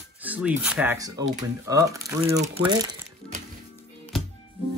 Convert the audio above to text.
Sleeve packs opened up real quick.